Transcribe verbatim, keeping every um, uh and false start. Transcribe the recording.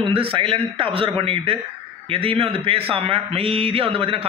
வந்து சைலண்ட்டாக அப்சர்வ் பண்ணிக்கிட்டு எதையுமே வந்து பேசாமல் அமைதியாக வந்து பார்த்தீங்கன்னா.